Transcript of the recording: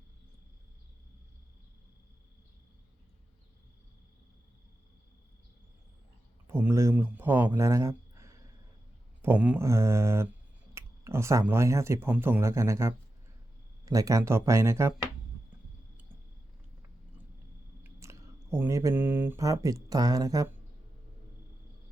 ผมลืมหลวงพ่อไปแล้วนะครับ ผม เอา350พร้อมส่งแล้วกันนะครับ รายการต่อไปนะครับ องค์นี้เป็นพระปิดตานะครับ